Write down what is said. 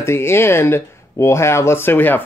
At the end, we'll have, let's say we have